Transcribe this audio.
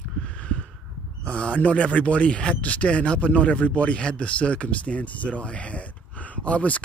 Not everybody had to stand up, and not everybody had the circumstances that I had. I was